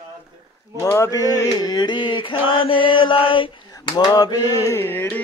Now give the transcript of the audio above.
म बिडी खानेलाई, म बिडी।